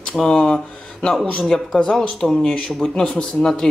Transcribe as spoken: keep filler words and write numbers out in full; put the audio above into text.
На ужин я показала, что у меня еще будет. Ну, в смысле, на третий.